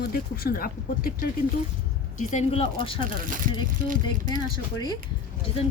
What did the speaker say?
মধ্যে খুব সুন্দর আপু, প্রত্যেকটার কিন্তু ডিজাইনগুলো অসাধারণ, আপনারা একটু দেখবেন আশা করি ডিজাইন।